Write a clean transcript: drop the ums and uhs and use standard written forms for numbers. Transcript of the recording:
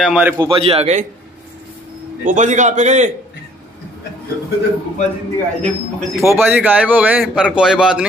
हमारे फूफा जी आ गए। फूफा जी कहाँ पे गए? फूफा जी गायब हो गए, पर कोई बात नहीं।